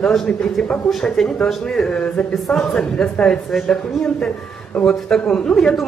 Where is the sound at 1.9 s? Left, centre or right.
Left.